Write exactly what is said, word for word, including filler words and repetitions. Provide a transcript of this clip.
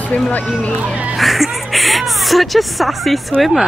Swim like you mean it. Such a sassy swimmer.